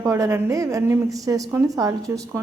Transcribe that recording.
Powder అండి. ఇవన్నీ mix చేసుకొని సాల్ట్ చూసుకొని.